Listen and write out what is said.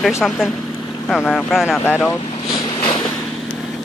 Or something. I don't know, probably not that old.